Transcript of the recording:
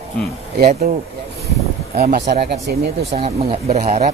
Yaitu masyarakat sini itu sangat berharap.